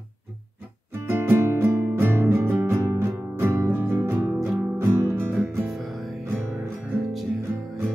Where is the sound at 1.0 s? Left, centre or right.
Right.